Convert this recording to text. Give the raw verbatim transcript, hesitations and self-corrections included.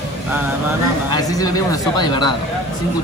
Así se ve una sopa de verdad, sin.